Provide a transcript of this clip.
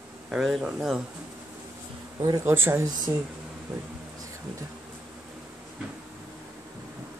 I really don't know. We're gonna go try to see. Wait, is he coming down?